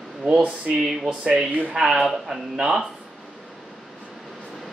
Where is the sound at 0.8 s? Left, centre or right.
Centre.